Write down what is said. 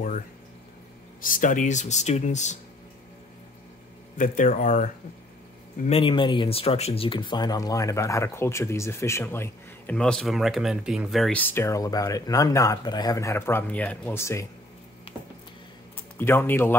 Studies with students that there are many, many instructions you can find online about how to culture these efficiently, and most of them recommend being very sterile about it. And I'm not, but I haven't had a problem yet. We'll see. You don't need a lot.